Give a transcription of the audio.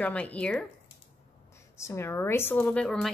Draw my ear. So I'm going to erase a little bit where my